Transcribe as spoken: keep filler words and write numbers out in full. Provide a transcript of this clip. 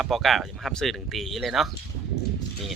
ปอกล้าจะมาฮับซื้อถึงตีเลยเนาะ นี่